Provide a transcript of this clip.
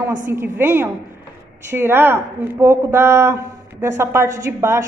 Assim que vem, ó, tirar um pouco dessa parte de baixo.